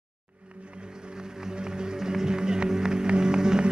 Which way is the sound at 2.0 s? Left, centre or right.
Centre.